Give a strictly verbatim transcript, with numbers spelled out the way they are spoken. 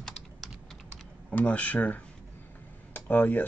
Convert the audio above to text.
I'm not sure. Uh, yeah,